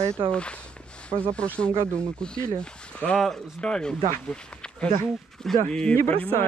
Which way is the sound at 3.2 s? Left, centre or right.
Centre.